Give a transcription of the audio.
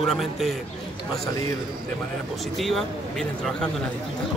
Seguramente va a salir de manera positiva, vienen trabajando en las distintas